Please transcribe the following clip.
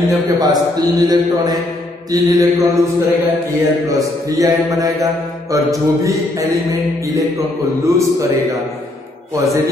Aluminium के पास 3 electron है, 3 electron lose करेगा, Al+3 ion बनाएगा। और जो भी एलिमेंट इलेक्ट्रॉन को लूज करेगा पॉजिटिव।